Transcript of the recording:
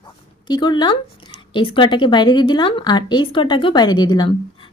কি করলাম? এই স্কোয়ারটাকে বাইরে দিয়ে দিলাম আর এই স্কোয়ারটাকেও বাইরে দিয়ে দিলাম।